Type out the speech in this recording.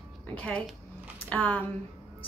Okay.